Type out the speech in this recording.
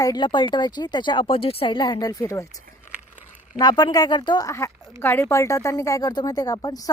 साईडला पलटवायची, त्याच्या अपोजिट साईडला हँडल फिरवायचं. ना आपण काय करतो, गाडी पलटवताना काय करतो माहिती आहे का आपण?